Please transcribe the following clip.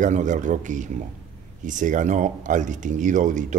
Del roquismo y se ganó al distinguido auditorio.